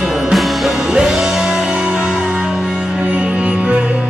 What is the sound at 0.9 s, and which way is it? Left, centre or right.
Music, centre.